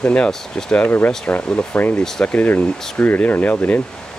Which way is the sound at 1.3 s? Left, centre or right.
Left.